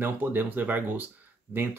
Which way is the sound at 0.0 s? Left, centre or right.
Right.